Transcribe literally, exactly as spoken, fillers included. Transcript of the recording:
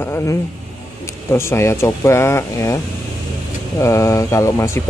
Terus saya coba ya, e, kalau masih.